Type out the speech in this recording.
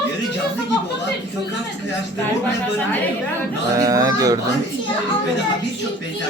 Yarı canlı gibi olan Pitokarst kayaçları bile barındırıyor. Gördüm. Ve daha birçok benzer.